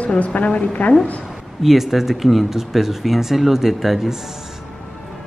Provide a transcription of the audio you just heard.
Unos panamericanos. Y esta es de 500 pesos. Fíjense los detalles.